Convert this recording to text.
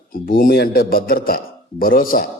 భూమి అంటే భద్రత, భరోసా.